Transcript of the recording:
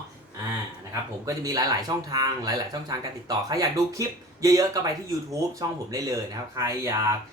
นะครับผมก็จะมีหลาย ๆ ช่องทางหลาย ๆ ช่องทางการติดต่อใครอยากดูคลิปเยอะ ๆ ก็ไปที่ YouTube ช่องผมได้เลยนะครับ ใครอยาก